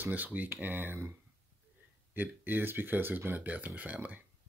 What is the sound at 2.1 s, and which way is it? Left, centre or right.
Speech, right.